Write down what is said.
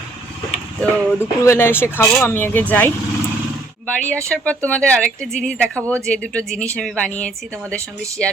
তো দুপুরবেলা এসে খাবো, আমি আগে যাই। বাড়ি আসার পর তোমাদের আরেকটা জিনিস দেখাবো, যে দুটো জিনিস আমি বানিয়েছি তোমাদের সঙ্গে শেয়ার।